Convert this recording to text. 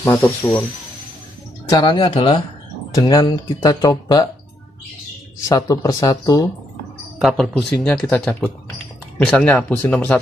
Matur suwun. Caranya adalah dengan kita coba satu persatu kabel businya kita cabut. Misalnya busi nomor 1.